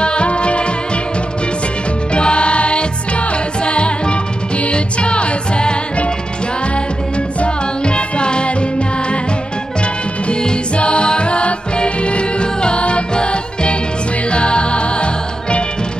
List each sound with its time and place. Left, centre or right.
0.0 s music: left
2.1 s music: left
7.3 s music: left
10.2 s music: left